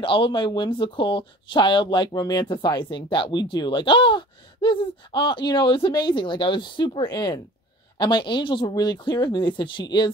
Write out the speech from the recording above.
All of my whimsical, childlike romanticizing that we do. Like, oh, this is, you know, it's amazing. Like, I was super in. And my angels were really clear with me. They said, she is.